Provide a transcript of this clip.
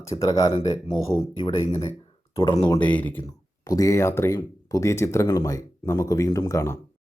ചിത്രകാരന്റെ മോഹവും ഇവിടെ ഇങ്ങനെ തുടർന്നുകൊണ്ടേയിരിക്കുന്നു. പുതിയ യാത്രയും പുതിയ ചിത്രങ്ങളുമായി നമുക്ക് വീണ്ടും കാണാം.